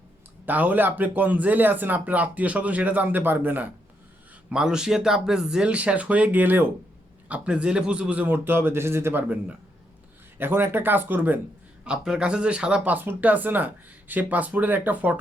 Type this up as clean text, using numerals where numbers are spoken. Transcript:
তাহলে আপনি কোন জেলে আছেন আপনার আত্মীয় স্বজন সেটা জানতে পারবে না। মালয়েশিয়াতে আপনার জেল শেষ হয়ে গেলেও আপনি জেলে ফুসে ফুসে মরতে হবে, দেশে যেতে পারবেন না। এখন একটা কাজ করবেন, আপনার কাছে যে সাদা পাসপোর্টটা আছে না, সেই পাসপোর্টের একটা ফটো।